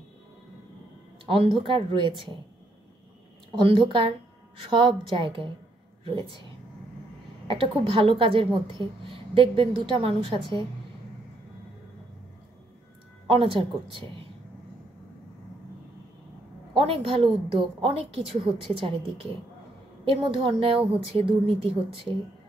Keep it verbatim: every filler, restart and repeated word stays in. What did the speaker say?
অন্ধকার রয়েছে, অন্ধকার সব জায়গায় রয়েছে। একটা খুব ভালো কাজের মধ্যে দেখবেন দুটা মানুষ আছে অনাচার করছে, অনেক ভালো উদ্যোগ, অনেক কিছু হচ্ছে চারিদিকে, এর মধ্যে অন্যায়ও হচ্ছে, দুর্নীতি হচ্ছে।